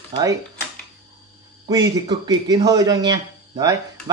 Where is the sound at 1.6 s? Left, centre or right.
Centre.